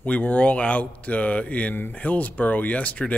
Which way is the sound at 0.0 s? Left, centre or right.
Left.